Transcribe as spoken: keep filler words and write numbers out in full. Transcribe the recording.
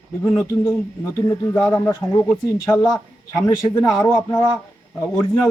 বিভিন্ন নতুন নতুন নতুন নতুন জাত আমরা সংগ্রহ করছি। ইনশাল্লাহ সামনের সিজনে আরও আপনারা অরিজিনাল।